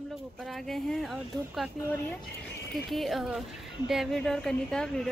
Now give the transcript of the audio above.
हम लोग ऊपर आ गए हैं और धूप काफ़ी हो रही है क्योंकि डेविड और कनिका वीडियो।